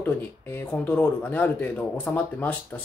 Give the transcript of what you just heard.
に、コントロールがね、ある程度収まってました。